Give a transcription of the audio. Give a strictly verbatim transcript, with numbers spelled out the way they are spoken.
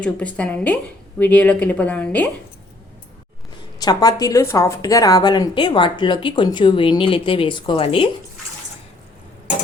చూపిస్తానండి. వీడియోలోకి వెళ్ళిపోదామండి. చపాతీలు సాఫ్ట్గా రావాలంటే వాటిలోకి కొంచెం వేడి నీళ్ళు అయితే వేసుకోవాలి.